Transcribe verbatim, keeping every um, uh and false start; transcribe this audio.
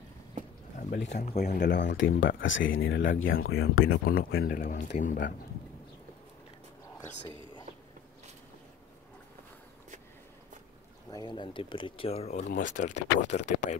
Balikan ko yung dalawang timba kasi nilalagyan ko yung pinupuno ko yung dalawang timba. Kasi ngayon ang temperature almost thirty-four, thirty-five.